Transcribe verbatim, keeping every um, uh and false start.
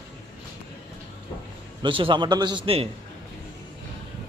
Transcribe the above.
লইছিস আমারটা লইছিস নি?